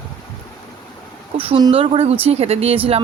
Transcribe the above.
খুব সুন্দর করে গুছিয়ে খেতে দিয়েছিলাম।